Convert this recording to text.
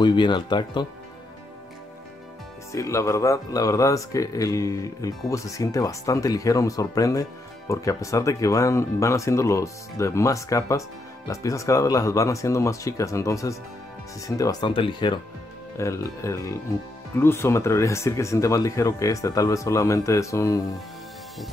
Muy bien al tacto. Sí, la verdad es que el cubo se siente bastante ligero, me sorprende, porque a pesar de que van haciendo los de más capas, las piezas cada vez las van haciendo más chicas, entonces se siente bastante ligero. Incluso me atrevería a decir que se siente más ligero que este, tal vez solamente es un